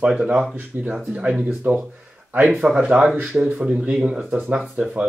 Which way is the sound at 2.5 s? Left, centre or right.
Centre.